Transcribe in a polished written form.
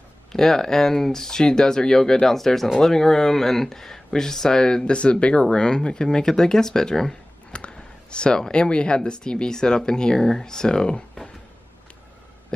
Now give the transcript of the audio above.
Yeah, and she does her yoga downstairs in the living room, and we just decided this is a bigger room. We could make it the guest bedroom. So, and we had this TV set up in here, so.